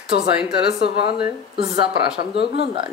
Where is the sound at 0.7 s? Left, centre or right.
Left.